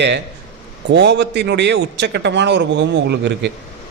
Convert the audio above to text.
கோபத்தினுடைய உச்சக்கட்டமான ஒரு முகமும் உங்களுக்கு இருக்குது.